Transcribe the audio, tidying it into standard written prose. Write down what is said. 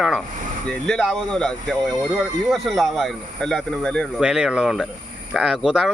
ആണോ? വലിയ ലാഭമൊന്നുമില്ല. ഈ വർഷം ലാഭമായിരുന്നു, എല്ലാത്തിനും വിലയുള്ളൂ. വിലയുള്ളതുകൊണ്ട്. കൂത്താട്ടുകുളം.